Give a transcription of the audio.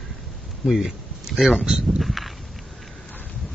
Muy bien, ahí vamos.